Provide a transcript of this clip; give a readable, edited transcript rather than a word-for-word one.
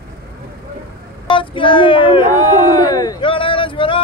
ఇవన్నీ లైన్గా నిల్చొని ముందుకు.